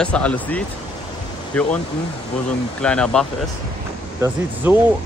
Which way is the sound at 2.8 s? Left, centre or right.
Centre.